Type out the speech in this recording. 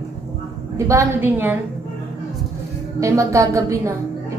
Di ba ano din yan? Eh, maggagabi na.